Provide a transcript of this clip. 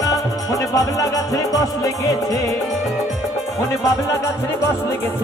মনে বাবলা গাছের কষ লেগেছে, মনে বাবলা গাছের কষ লেগেছে।